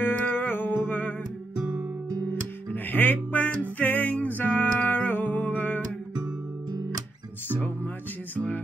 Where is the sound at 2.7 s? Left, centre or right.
Left.